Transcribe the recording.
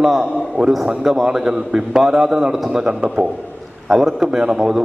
ഒരു സംഘം ആളുകൾ ബിംബാരാധന നടത്തുന്ന കണ്ടപ്പോൾ അവർക്കും വേണം. അത്.